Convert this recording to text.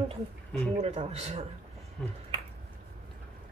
국물을 다 마시잖아.